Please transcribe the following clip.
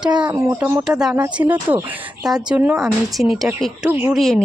মোটা মোটা দানা ছিল তো, তার জন্য আমি চিনিটাকে একটু গুঁড়িয়ে।